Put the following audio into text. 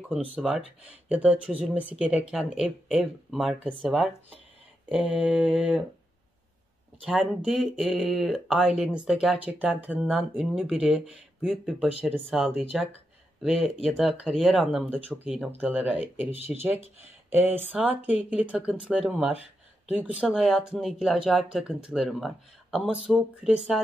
Konusu var ya da çözülmesi gereken ev markası var. Kendi ailenizde gerçekten tanınan ünlü biri büyük bir başarı sağlayacak ve ya da kariyer anlamında çok iyi noktalara erişecek. Saatle ilgili takıntılarım var. Duygusal hayatınla ilgili acayip takıntılarım var. Ama soğuk küresel.